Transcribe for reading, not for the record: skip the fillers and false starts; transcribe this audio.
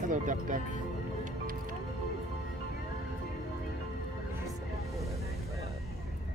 Hello, duck duck.